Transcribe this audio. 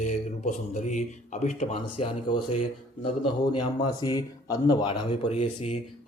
रूपसुंदरी अभिष्ट मानसी आणि कवसे नग्न हो आम्हासी अन्न वाढावे परियेसी.